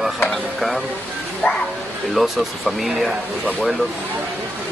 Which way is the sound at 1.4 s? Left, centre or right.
Left.